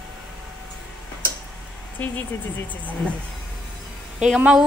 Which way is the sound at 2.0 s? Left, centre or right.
Centre.